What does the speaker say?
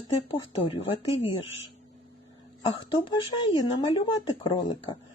Повторювати вірш. А хто бажає намалювати кролика,